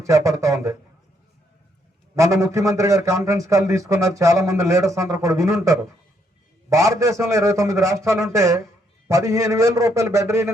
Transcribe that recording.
చేపడతా ఉంది. మొన్న ముఖ్యమంత్రి గారు కాన్ఫరెన్స్ కాల్ తీసుకున్నారు. చాలా మంది లీడర్స్ అందరూ కూడా వినుంటారు. భారతదేశంలో 29 రాష్ట్రాలు ఉంటే 15,000 రూపాయలు బెడ్.